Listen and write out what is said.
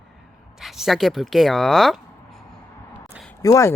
자, 시작해 볼게요. 요 아이는